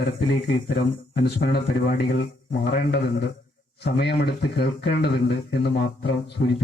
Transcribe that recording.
തരത്തിലേക്ക് ഇത്തരം അനുസ്മരണ പരിപാടികൾ മാറേണ്ടതുണ്ട്, സമയമെടുത്ത് കേൾക്കേണ്ടതുണ്ട് എന്ന് മാത്രം സൂചിപ്പിച്ചു.